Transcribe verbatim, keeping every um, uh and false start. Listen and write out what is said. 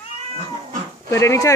But anytime